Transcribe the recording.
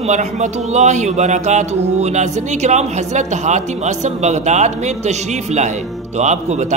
वरहमतुल्लाहि वबरकातुहू। नाज़रीन किराम, हज़रत हातिम असम बगदाद में तशरीफ़ लाए तो आपको बता।